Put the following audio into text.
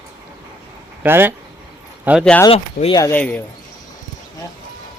તારે હવે તે હાલો વૈયા આવી હવે.